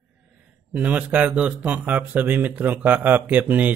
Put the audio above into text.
नमस्कार दोस्तों, आप सभी मित्रों का आपके अपने।